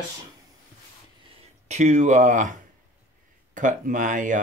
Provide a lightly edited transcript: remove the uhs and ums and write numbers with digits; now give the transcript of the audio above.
To cut my